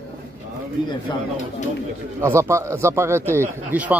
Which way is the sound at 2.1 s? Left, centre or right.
Centre.